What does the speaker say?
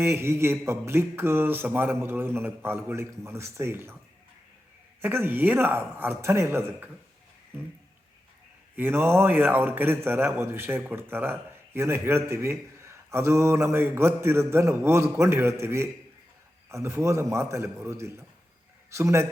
ಹೀಗೆ ಪಬ್ಲಿಕ್ ಸಮಾರಂಭದೊಳಗೆ ನನಗೆ ಪಾಲ್ಗೊಳ್ಳಿಕ್ಕೆ ಮನಸ್ಸೇ ಇಲ್ಲ. ಯಾಕಂದ್ರೆ ಏನು ಅರ್ಥನೇ ಇಲ್ಲ ಅದಕ್ಕೆ. ಏನೋ ಅವ್ರು ಕರೀತಾರೆ, ಒಂದು ವಿಷಯ ಕೊಡ್ತಾರೆ, ಏನೋ ಹೇಳ್ತೀವಿ, ಅದು ನಮಗೆ ಗೊತ್ತಿರೋದನ್ನು ಓದ್ಕೊಂಡು ಹೇಳ್ತೀವಿ, ಅನುಭವದ ಮಾತಲ್ಲಿ ಬರೋದಿಲ್ಲ. ಸುಮ್ಮನೆ.